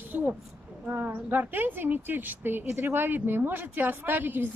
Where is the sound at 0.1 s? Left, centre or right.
Right.